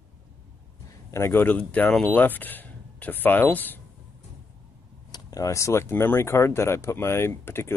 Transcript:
And I go to down on the left to Files. I select the memory card that I put my particular